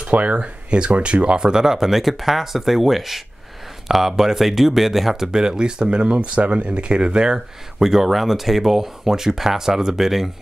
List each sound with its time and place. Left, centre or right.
0.0 s speech: right
7.8 s speech: centre